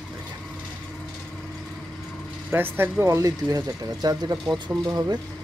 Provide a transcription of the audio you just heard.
Price থাকবে only 2000 টাকা। যার যেটা পছন্দ হবে।